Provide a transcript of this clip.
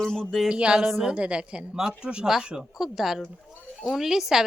মধ্যে ইয়ালোর মধ্যে দেখেন, মাত্র 700। খুব দারুণ, অনলি।